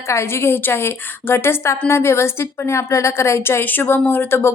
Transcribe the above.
काळजी घ्यायची आहे. घटस्थापना व्यवस्थितपणे आपल्याला करायची आहे. शुभ मुहूर्त.